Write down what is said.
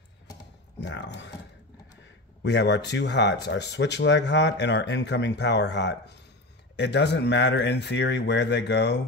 Now, we have our two hots, our switch leg hot and our incoming power hot. It doesn't matter in theory where they go.